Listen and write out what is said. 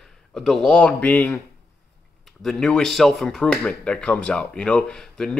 The log being the newest self-improvement that comes out, you know, the